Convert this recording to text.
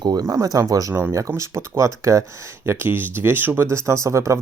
Mamy tam włożoną jakąś podkładkę, jakieś dwie śruby dystansowe,